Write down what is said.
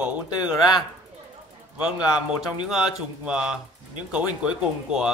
Ultegra. Vâng, là một trong những cấu hình cuối cùng của